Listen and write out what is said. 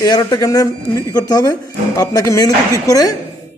এই এররটা কেমনে করতে হবে? আপনাকে মেনুতে ক্লিক করে।